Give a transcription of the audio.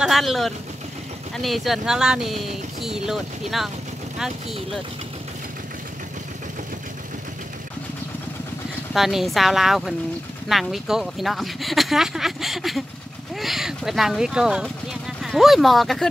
ทันรถ อันนี้ส่วนของเรานี่ขี่รถพี่น้อง เฮาขี่รถ ตอนนี้สาวลาวเพิ่นนั่งวิโก้พี่น้อง เพิ่นนั่งวิโก้ อุ้ย หมอกก็ขึ้